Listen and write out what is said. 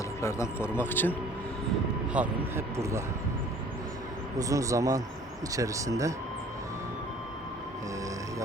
Hastalıklardan korumak için harun hep burada. Uzun zaman içerisinde.